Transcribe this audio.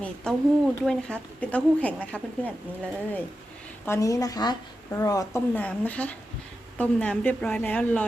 มีเต้าหู้ด้วยนะคะ เป็นเต้าหู้แข็งนะคะเพื่อนๆนี่เลย ตอนนี้นะคะ รอต้มน้ำนะคะ ต้มน้ำเรียบร้อยแล้วรอ